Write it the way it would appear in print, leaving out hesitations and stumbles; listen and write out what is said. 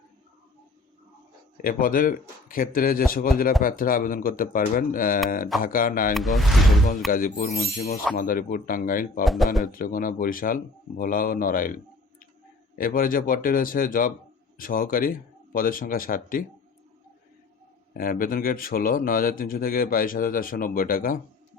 এ পদের ক্ষেত্রে যে সকল জেলার প্রার্থীরা আবেদন করতে পারবেন: ঢাকা, নারায়ণগঞ্জ, কিশোরগঞ্জ, গাজীপুর, মুন্সিগঞ্জ, মাদারীপুর, টাঙ্গাইল, পাবনা, নেত্রকোনা, বরিশাল, ভোলা ও নড়াইল। এরপরে যে পদটি রয়েছে জব সহকারী, পদের সংখ্যা 7টি, বেতন গ্রেড 16, 9,300 থেকে 22,490 টাকা।